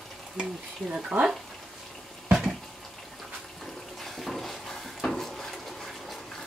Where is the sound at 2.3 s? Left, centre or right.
Centre.